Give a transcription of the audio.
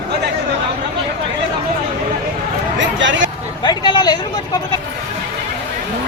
బయటికి వెళ్ళాలి, ఎదురుకొచ్చి కొబ్బరికాయ.